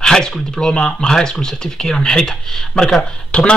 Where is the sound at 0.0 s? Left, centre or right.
Centre.